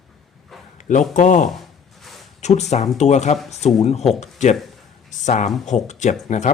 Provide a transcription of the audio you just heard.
แล้วก็ ชุด 3 ตัวครับ 067 367 นะครับ